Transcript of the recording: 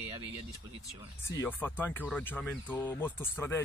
avevi a disposizione. Sì, ho fatto anche un ragionamento molto strategico.